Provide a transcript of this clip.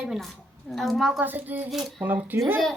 না। আর মা কাছে তুই যদি নিজে।